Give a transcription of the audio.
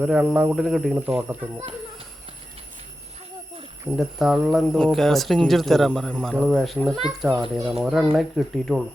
ഒരു എണ്ണാങ്കുട്ടിനെ കിട്ടിയിരിക്കുന്നു തോട്ടത്തുനിന്ന്. എന്റെ തള്ളെന്തോ സിറിഞ്ച് എടുത്ത് തരാൻ പറയാം. കുട്ടികൾ വിശന്നിട്ട് ചാടിയതാണ്. ഒരെണ്ണേ കിട്ടിയിട്ടുള്ളൂ.